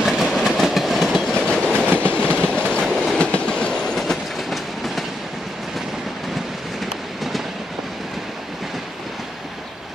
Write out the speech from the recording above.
(no speech)